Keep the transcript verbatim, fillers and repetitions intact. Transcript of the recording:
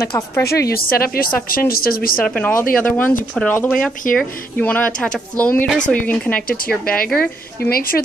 The cuff pressure, you set up your suction just as we set up in all the other ones. You put it all the way up here. You want to attach a flow meter so you can connect it to your bagger. You make sure